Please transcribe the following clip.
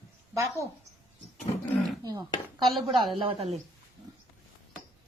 బాపు, ఇగో కళ్ళు కూడా ఎల్లవ తల్లి.